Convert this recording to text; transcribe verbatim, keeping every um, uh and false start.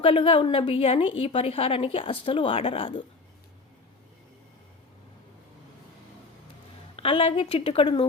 ముక్కలుగా ఉన్న బియ్యాన్ని ఈ పరిహారానికి అస్సలు వాడరాదు. అలాగే చిటికెడు.